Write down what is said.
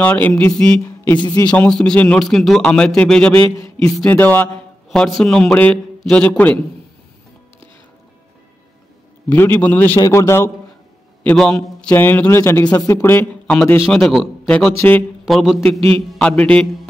MDC, ACC সমস্ত বিষয়ের notes কিন্তু আমাদের থেকে পেয়ে যাবে স্ক্রিনে দেওয়া হোয়াটসঅ্যাপ নম্বরে যোগাযোগ করে। ভিডিওটি বন্ধুদের শেয়ার করে দাও এবং চ্যানেল নতুন হলে চ্যানেলটিকে সাবস্ক্রাইব করে আমাদের সঙ্গে থাকো। দেখা হচ্ছে পরবর্তী একটি আপডেটে।